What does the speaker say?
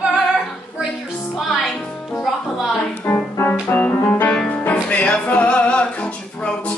Break your spine, drop a line. If they ever cut your throat.